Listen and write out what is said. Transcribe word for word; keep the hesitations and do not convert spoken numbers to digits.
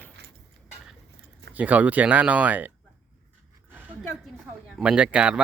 กินข้าวอยู่เถียงหน้าน้อย พวกเจ้ากินข้าวยัง บรรยากาศ